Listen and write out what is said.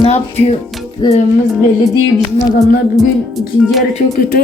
Ne yaptığımız belli değil. Bizim adamlar bugün ikinci yarı çok kötü.